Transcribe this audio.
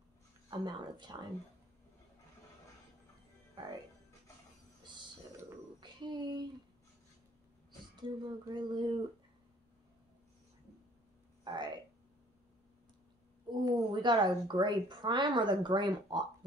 amount of time. Alright. So, okay. Still no gray loot. Alright. Ooh, we got a gray prime or the gray.